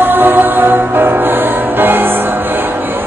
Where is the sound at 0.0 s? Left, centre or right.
Right.